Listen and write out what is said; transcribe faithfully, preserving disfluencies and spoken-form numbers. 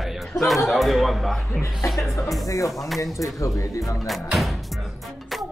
一样，这样只要六万八。这个房间最特别的地方在哪里？